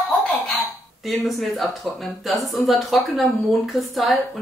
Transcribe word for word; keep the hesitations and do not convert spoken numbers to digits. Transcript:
Funkeln kann. Den müssen wir jetzt abtrocknen. Das ist unser trockener Mondkristall.